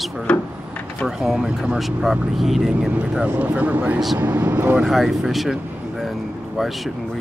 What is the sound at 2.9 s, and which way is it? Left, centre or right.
Speech, right.